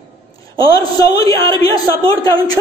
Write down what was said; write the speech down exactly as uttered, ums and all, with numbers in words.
और Saudi Arabia support करन।